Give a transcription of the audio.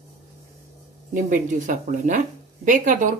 ನಿಂಬೆಹಣ್ಣು ಜ್ಯೂಸ್ ಹಾಕೊಳ್ಳೋಣ. ಬೇಕಾದವರು.